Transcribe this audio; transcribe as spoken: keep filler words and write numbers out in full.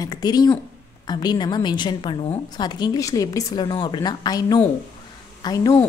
எனக்கு தெரியும் அப்படின்னு நம்ம மென்ஷன் பண்ணுவோம். ஸோ அதுக்கு இங்கிலீஷில் எப்படி சொல்லணும் அப்படின்னா, I know, I know.